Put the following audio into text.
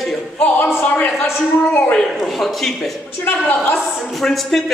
You. Oh, I'm sorry. I thought you were a warrior. Oh, I'll keep it. But you're not one of us. I'm Prince Pippin.